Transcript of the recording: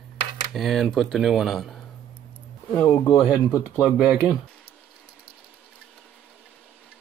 And put the new one on. Now we'll go ahead and put the plug back in.